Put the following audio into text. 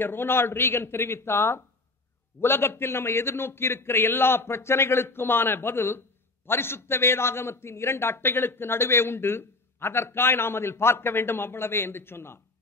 Ronald Reagan தெரிவித்தார், உலகத்தில் நம்ம எதிர்நோக்கி இருக்கிற எல்லா பிரச்சனைகளுக்குமான பதில் பரிசுத்த வேதாகமத்தின் இரண்டு அட்டைகளுக்கு நடுவே உண்டு, அதற்காய் நாம் அதில் பார்க்க வேண்டும், அவ்வளவே என்று சொன்னார்.